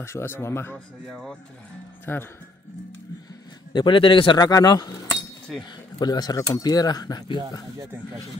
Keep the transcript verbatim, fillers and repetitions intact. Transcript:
Ayuda a su mamá. Cosa, ya otra. Claro. Después le tiene que cerrar acá, ¿no? Sí. Después le va a cerrar con piedra, las piedras. Ya, ya.